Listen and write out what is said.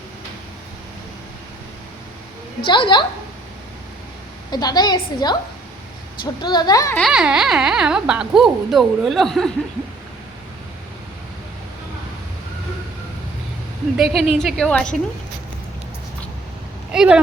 যাও যাও, দাদাই এসছে, যাও। ছোট্ট দাদা, হ্যাঁ হ্যাঁ হ্যাঁ, আমার বাঘু দৌড়লো। দেখে নিয়েছে কেউ আসেনি। এইবার।